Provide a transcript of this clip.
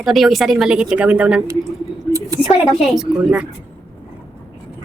Ito din yung isa din maliit, gagawin daw ng School na daw siya eh. School na.